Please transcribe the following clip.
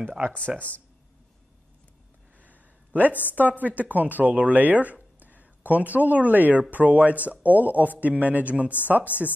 Access. Let's start with the controller layer. Controller layer provides all of the management subsystems.